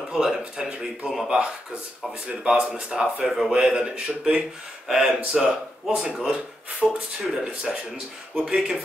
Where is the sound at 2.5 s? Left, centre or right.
Centre.